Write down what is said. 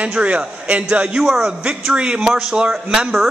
Andrea, and you are a Victory Martial Art member.